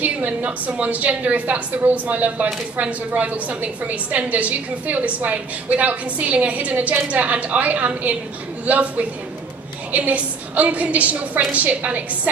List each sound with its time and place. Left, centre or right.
0.0 s speech: right